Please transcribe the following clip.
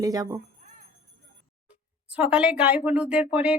যাব। সকালে গায়ে হলুদের পরে।